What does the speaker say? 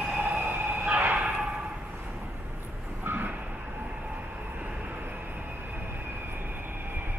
(no speech)